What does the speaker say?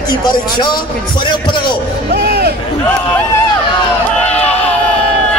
I per això faré el pregó.